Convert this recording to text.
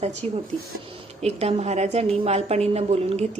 होती. एकदा महाराजांनी मालपाणींना बोलवून घेतले.